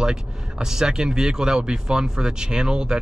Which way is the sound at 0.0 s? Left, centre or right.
Centre.